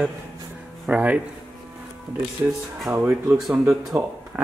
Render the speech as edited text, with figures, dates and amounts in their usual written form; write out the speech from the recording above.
Right? This is how it looks on the top.